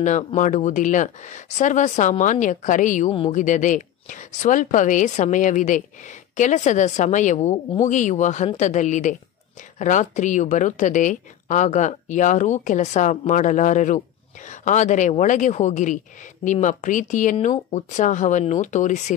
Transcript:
ಮಾಡುವುದಿಲ್ಲ. ಸರ್ವಸಾಮಾನ್ಯ ಕರೆಯು ಮುಗಿದದೆ. ಸ್ವಲ್ಪವೇ ಸಮಯವಿದೆ. ಕೆಲಸದ ಸಮಯವು ಮುಗಿಯುವ ಹಂತದಲ್ಲಿದೆ. ರಾತ್ರಿಯು ಬರುತ್ತದೆ, ಆಗ ಯಾರೂ ಕೆಲಸ ಮಾಡಲಾರರು. ಆದರೆ ಒಳಗೆ ಹೋಗಿರಿ, ನಿಮ್ಮ ಪ್ರೀತಿಯನ್ನೂ ಉತ್ಸಾಹವನ್ನು ತೋರಿಸಿರಿ.